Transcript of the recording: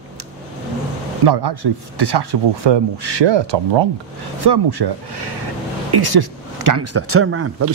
No, actually, detachable thermal shirt, I'm wrong. Thermal shirt. It's just gangster. Turn around, let me